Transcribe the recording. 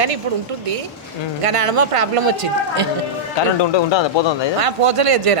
కానీ ఇప్పుడు ఉంటుంది, కానీ నడుమ ప్రాబ్లం వచ్చింది. కరెంట్ ఉంటుందా పోతుందా? పోతలేదు జర.